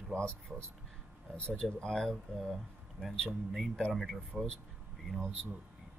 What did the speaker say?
Ask first, such as I have mentioned name parameter first. You can also